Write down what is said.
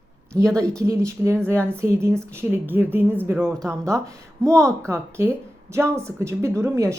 Ya da ikili ilişkilerinize, yani sevdiğiniz kişiyle girdiğiniz bir ortamda muhakkak ki can sıkıcı bir durum yaşarsınız.